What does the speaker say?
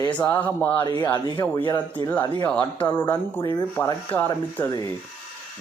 லேசாக மாறி அதிக உயரத்தில் அதிக ஆற்றலுடன் குருவி பறக்க ஆரம்பித்தது.